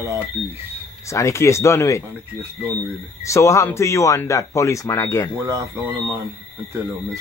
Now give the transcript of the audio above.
Piece. So, and the case done with? And the case done with. So what happened to you and that policeman again? Hold off now, man. I tell you,